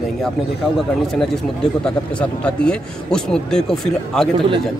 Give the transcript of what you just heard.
देंगे। आपने देखा होगा करणी सेना जिस मुद्दे को ताकत के साथ उठाती है उस मुद्दे को फिर आगे तक ले जाती है।